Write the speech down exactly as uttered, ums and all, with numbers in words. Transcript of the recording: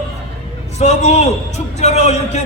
서브 축제로 이렇게.